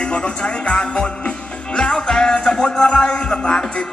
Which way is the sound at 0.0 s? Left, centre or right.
Left.